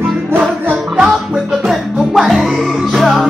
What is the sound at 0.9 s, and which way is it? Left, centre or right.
Music, centre.